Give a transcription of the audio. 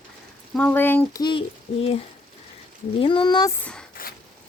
Маленький, і він у нас.